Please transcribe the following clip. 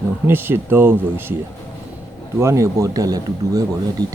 283ဆိုပြီးရှိတယ်သူကနေအပေါ်တက်လဲတူတူပဲပေါ့လေ။ဒီ